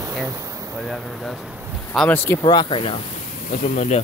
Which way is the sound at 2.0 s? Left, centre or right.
Left.